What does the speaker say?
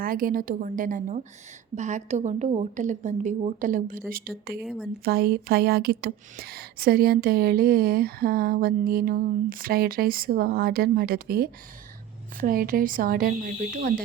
Bag ಏನೋ ತೊಗೊಂಡೆ ನಾನು. ಬ್ಯಾಗ್ ತೊಗೊಂಡು ಹೋಟೆಲಿಗೆ ಬಂದ್ವಿ. ಹೋಟೆಲಿಗೆ ಬರೋಷ್ಟೊತ್ತಿಗೆ ಒಂದು 5 ಆಗಿತ್ತು. ಸರಿ ಅಂತ ಹೇಳಿ ಒಂದು ಏನು fried rice order ಮಾಡಿದ್ವಿ. Fried rice order ಮಾಡಿಬಿಟ್ಟು ಒಂದು.